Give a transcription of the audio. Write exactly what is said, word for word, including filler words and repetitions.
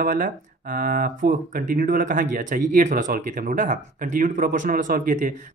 वाला four continued वाला कहाँ गया, अच्छा ये एट्थ वाला सॉल्व किए थे हम लोग ना, हाँ कंटिन्यूड प्रोपोर्शन वाला सॉल्व किए थे।